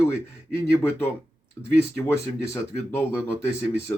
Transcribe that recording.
І нібито 280 відновлено Т-72.